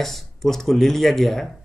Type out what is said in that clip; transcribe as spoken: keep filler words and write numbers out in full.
इस पोस्ट को ले लिया गया है।